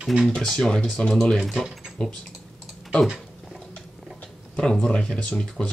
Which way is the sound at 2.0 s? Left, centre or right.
Centre.